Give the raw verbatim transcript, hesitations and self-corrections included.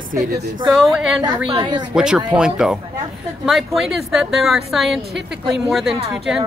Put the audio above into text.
Go and read. What's your point, though? My point is that there are scientifically more than two genders.